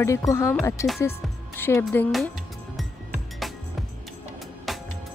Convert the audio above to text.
Body को हम अच्छे से शेप देंगे।